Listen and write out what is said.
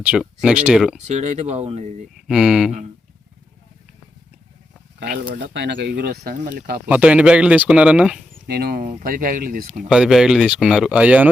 Next year. Seed అయితే బాగున్నది ఇది. కాయలు పడ్డా పైన ఇగురు వస్తుంది, మళ్ళీ కాపు. మొత్తం ఎన్ని ప్యాకెట్లు తీసుకున్నారన్న? నేను 10 ప్యాకెట్లు తీసుకున్నా. 10 ప్యాకెట్లు తీసుకున్నారు. అయ్యాను.